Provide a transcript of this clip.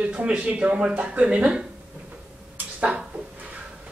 통일신 경험을 딱 끝내면 stop.